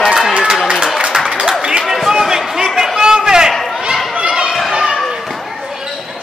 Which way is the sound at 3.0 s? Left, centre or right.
Right.